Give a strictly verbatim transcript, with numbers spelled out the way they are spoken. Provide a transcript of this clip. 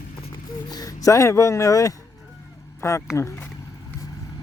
ใส่ให้เบิ่งหน่อยเฮ้ย ผักนะ